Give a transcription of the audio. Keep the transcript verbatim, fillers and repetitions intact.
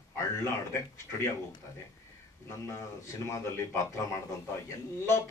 ಅಳ್ಳಾಡದೆ ಸ್ಟಡಿಯಾಗಿ ಹೋಗ್ತಾ ಇದೆ. ನನ್ನ ಸಿನಿಮಾದಲ್ಲಿ ಪಾತ್ರ ಮಾಡಿದಂಥ ಎಲ್ಲ.